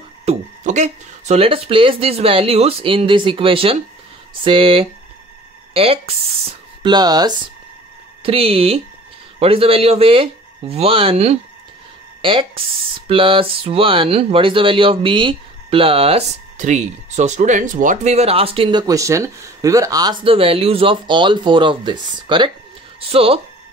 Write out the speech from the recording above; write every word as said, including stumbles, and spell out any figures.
two. Okay, so let us place these values in this equation. Say x plus three, what is the value of A? one, x plus one, what is the value of B? Plus three. So students, what we were asked in the question, we were asked the values of all four of this, correct? So